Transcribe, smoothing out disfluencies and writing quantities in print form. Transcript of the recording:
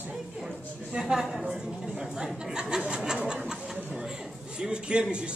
She was kidding me. She